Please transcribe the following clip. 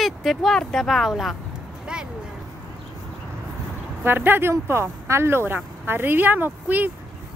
Guarda Paola. Belle. Guardate un po'. Allora, arriviamo qui.